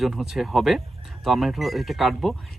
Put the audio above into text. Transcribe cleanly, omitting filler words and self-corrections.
হচ্ছে হবে। তো আমরা এটা কাটবো।